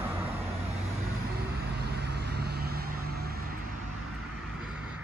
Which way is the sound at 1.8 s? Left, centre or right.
Right.